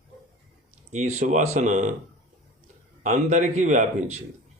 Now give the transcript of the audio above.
ఈ సువాసన అందరికీ వ్యాపించింది.